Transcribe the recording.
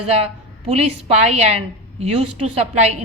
A police spy and used to supply.